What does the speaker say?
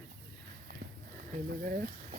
Hello guys.